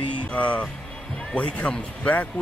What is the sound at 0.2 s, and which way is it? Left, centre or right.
Speech, left.